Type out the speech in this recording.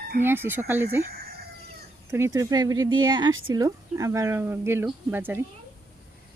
নিয়ে আসি সকালে যে, তো নিতুর প্রাইভেটে দিয়ে আসছিল, আবার গেল বাজারে।